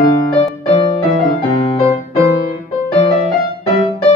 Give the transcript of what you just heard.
(no speech)